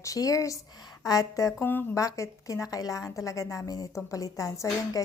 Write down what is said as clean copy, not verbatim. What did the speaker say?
Cheers! At kung bakit kinakailangan talaga namin itong palitan. So ayan guys.